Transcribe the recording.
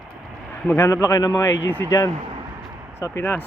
Maghanap lang kayo ng mga agency dyan sa Pinas.